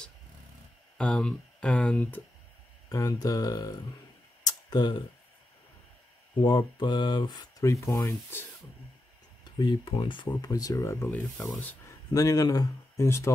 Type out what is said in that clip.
And the Warp 3.4.0, I believe that was. And then you're gonna install.